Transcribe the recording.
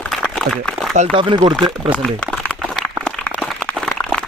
Okay, അൽത്താഫിന് കൊടുത്ത് present ചെയ്യും.